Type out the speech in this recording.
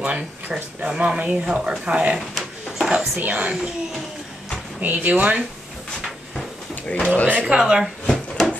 One, Mama, you help, or Kaya help Sion. Can you do one? A little bit of color.